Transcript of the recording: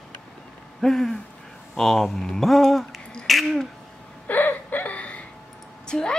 엄마. 좋아요.